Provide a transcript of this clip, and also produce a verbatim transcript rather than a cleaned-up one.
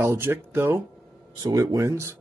Nostalgic, though, so it wins.